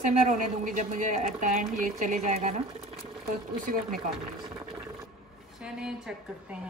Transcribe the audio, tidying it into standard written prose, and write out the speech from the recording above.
सिमर होने दूंगी, जब मुझे eight the end ये चले जाएगा ना तो उसी वक्त निकालूंगी इसे। चलें चेक करते हैं।